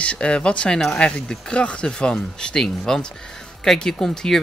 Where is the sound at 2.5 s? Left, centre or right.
Centre.